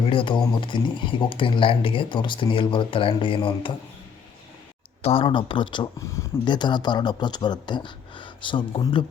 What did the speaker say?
Video ತೊಗೊಂಬರ್ತೀನಿ. ಈಗ ಹೋಗ್ತೀನಿ ಲ್ಯಾಂಡಿಗೆ, ತೋರಿಸ್ತೀನಿ ಎಲ್ಲಿ ಬರುತ್ತೆ ಲ್ಯಾಂಡು ಏನು ಅಂತ. Tar road approach ಇದೇ ಥರ tar road approach ಬರುತ್ತೆ. ಸೊ ಗುಂಡ್ಲು.